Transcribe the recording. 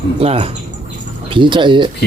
ผีจะเอะ